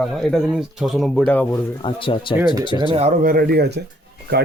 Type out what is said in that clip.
এটা জিনিস 690 টাকা পড়বে। আচ্ছা আচ্ছা। ঠিক আছে, এখানে আরো ভ্যারাইটি আছে।